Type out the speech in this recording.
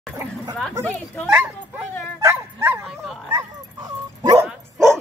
Roxy, don't you go further. Oh my God. Roxy.